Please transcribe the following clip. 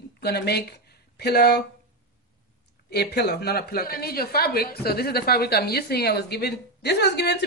Gonna make a pillow, not a pillowcase. I need your fabric. So this is the fabric I'm using. This was given to